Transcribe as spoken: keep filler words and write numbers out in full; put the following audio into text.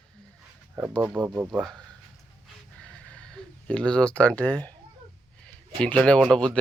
అబ్బబ్బబ్బబ్బా, ఇల్లు చూస్తా అంటే ఇంట్లోనే ఉండబుద్ధి.